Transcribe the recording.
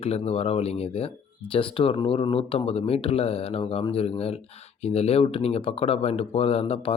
இருந்து வர வழிங்க இது. ஜஸ்ட் ஒரு 100-150 மீட்டரில் நமக்கு அமைஞ்சிருக்குங்க. இந்த லேஅவுட்டு நீங்கள் பக்கோடா பாயிண்ட்டு போகிறதா இருந்தால்.